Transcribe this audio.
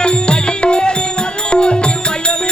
படியேறி வருவோர்க்கு.